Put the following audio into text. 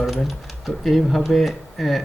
পারবেন। তো এইভাবে।